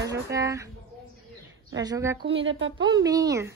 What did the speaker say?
Vai jogar comida pra pombinha.